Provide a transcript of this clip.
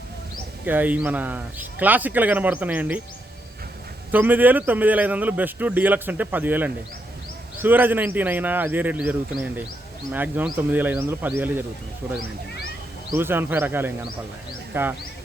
ఈ మన classical కనబడుతున్నాయండి. 9,000, 9,500 best. Deluxe ఉంటే 10,000 అండి. సూరజ్ 19 అయినా అదే రేట్లు జరుగుతున్నాయండి. మ్యాక్సిమం 9,500, 10,000 జరుగుతున్నాయి. సూరజ్ 19 275 రకాలు ఏం కనపడలే. ఇంకా.